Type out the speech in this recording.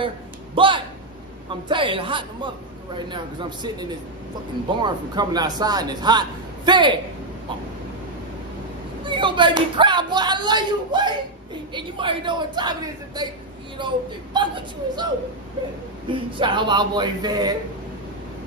But I'm telling you, it's hot in the motherfucker right now because I'm sitting in this fucking barn from coming outside and it's hot. Fed! You gonna make me cry, boy. I love you, boy. And you already know what time it is if they, you know, if they fuck with you, it's over. Shout out my boy, Fed.